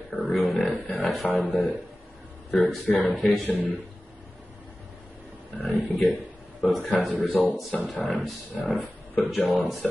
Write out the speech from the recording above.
or ruin it. And I find that through experimentation, you can get both kinds of results sometimes. I've put gel on stuff.